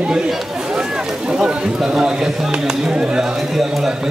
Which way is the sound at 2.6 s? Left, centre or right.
Centre.